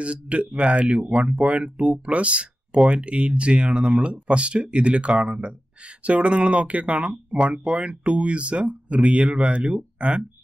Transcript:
Value 1.2 plus 0.8 j ആണ് നമ്മൾ first ഇതിൽ കാണേണ്ടത്. സോ ഇവിടെ നിങ്ങൾ നോക്കിയാൽ കാണാം 1.2 is a real value and